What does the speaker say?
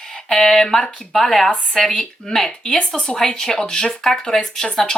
Marki Balea z serii Med. I jest to, słuchajcie, odżywka, która jest przeznaczona